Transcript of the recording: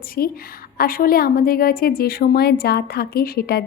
আসলে আমাদের কাছে যে সময় যা থাকে সেটা।